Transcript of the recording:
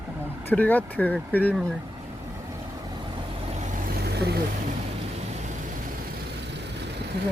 트릭아트 그림이 그려져 있습니다.